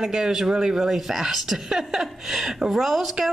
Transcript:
It goes really, really fast. Rolls go